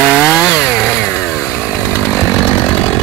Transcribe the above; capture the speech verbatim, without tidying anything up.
(no speech)